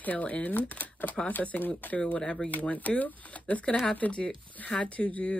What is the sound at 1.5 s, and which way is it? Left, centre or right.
Speech, left.